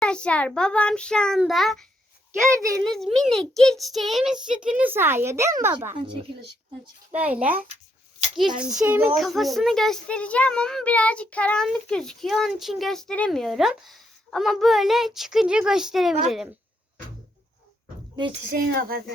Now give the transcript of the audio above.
Arkadaşlar, babam şu anda gördüğünüz minik gül çiçeğimin sütünü sağıyor, değil mi baba? Işıktan çekil, ışıktan çekil. Böyle gül çiçeğimin kafasını göstereceğim ama birazcık karanlık gözüküyor. Onun için gösteremiyorum. Ama böyle çıkınca gösterebilirim. Bir çiçeğin kafası.